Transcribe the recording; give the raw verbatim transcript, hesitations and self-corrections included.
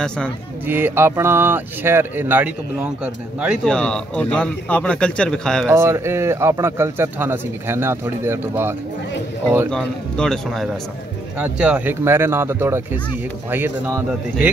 जी अपना शहर नाड़ी तो बिलोंग करते हैं, नाड़ी तो और अपना कल्चर विखाया वैसे और अपना कल्चर थाना सी विखाना थोड़ी देर तो बाद और दोहड़े सुनाए वैसा। अच्छा, एक मेरे नां दा दोहड़ा खेसी, एक भाई दे नां दा ते।